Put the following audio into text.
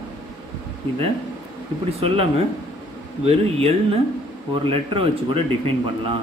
இதை இப்படி சொல்லாமல் வெறும் எல்னு ஒரு லெட்டரை வச்சு கூட டிஃபைன் பண்ணலாம்.